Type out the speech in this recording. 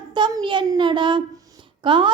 அர்த்தம் என்னடா?